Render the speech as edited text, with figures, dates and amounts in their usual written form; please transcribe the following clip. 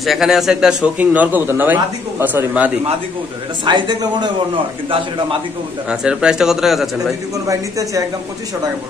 এখানে আছে একটা শৌখিন নর কবুতর না ভাই? সরি, মাদি। মাদি কবুতর। এটা সাইজ দেখলে মনে হয় নর, কিন্তু আসলে এটা মাদি কবুতর। আচ্ছা, এর প্রাইসটা কত টাকা চাচ্ছেন ভাই? যদি কোন ভাই নিতে চায় একদম 2500 টাকা পড়বে।